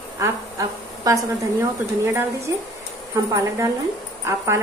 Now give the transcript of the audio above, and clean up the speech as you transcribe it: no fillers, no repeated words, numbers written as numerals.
आप पास अगर धनिया हो तो धनिया डाल दीजिए, हम पालक डाल रहे हैं, आप पालक।